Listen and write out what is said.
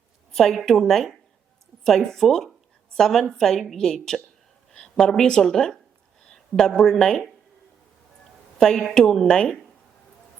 52954758. மறுபடியும் சொல்கிறேன், 99529.